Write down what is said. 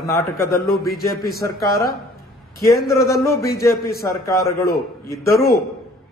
ಕರ್ನಾಟಕದಲ್ಲೂ ಬಿಜೆಪಿ ಸರ್ಕಾರ, ಕೇಂದ್ರದಲ್ಲೂ ಬಿಜೆಪಿ ಸರ್ಕಾರಗಳು ಇದ್ದರೂ.